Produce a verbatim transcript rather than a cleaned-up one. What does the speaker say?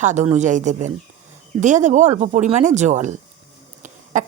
স্বাদ অনুযায়ী দেবেন। দিয়ে দেবো অল্প পরিমাণে জল।